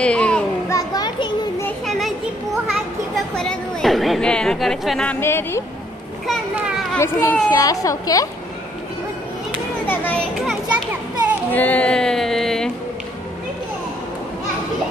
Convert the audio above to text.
É, agora tem um deixando de burra aqui procurando ele. É, agora a gente vai na Americana. Ver se a gente acha o quê? O livro da Marca JP. É. É aqui?